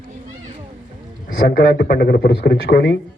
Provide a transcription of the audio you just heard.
సంక్రాంతి పండుగను పురస్కరించుకొని.